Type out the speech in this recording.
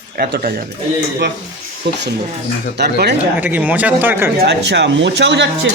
এতটা যাবে। বাহ, খুব সুন্দর। তারপরে? এটা কি মোচার তরকারি? আচ্ছা, মোচাও যাচ্ছে।